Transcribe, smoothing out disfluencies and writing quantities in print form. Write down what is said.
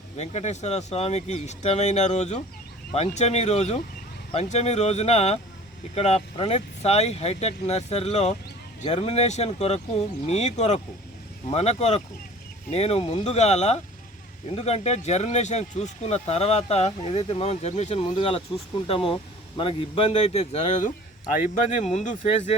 వెంకటేశ్వర స్వామికి ఇష్టమైన రోజు పంచమి రోజు. పంచమి రోజున ఇక్కడ ప్రణీత్ సాయి హైటెక్ నర్సరీలో జర్మినేషన్ కొరకు, మీ కొరకు, మన కొరకు నేను ముందుగాల, ఎందుకంటే జర్మినేషన్ చూసుకున్న తర్వాత ఏదైతే మనం జర్మినేషన్ ముందుగాల చూసుకుంటామో మనకి ఇబ్బంది అయితే జరగదు. ఆ ఇబ్బంది ముందు ఫేస్.